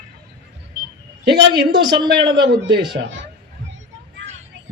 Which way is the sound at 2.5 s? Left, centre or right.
Right.